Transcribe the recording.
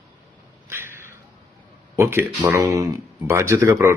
Okay, మనం బాధ్యతగా.